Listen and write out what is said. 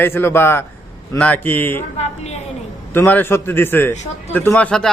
ছিল বা নাকি? আমার বাপ নিয়ে আহে নাই। তোমারে সত্যি দিছে? সত্য। তো তোমার সাথে।